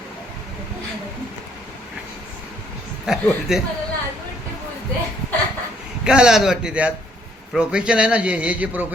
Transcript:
काय बोलते? मला लाज वाटते बोलते. काय लाज वाटते त्यात? प्रोफेशन आहे ना, जे हे जे प्रोफेशन.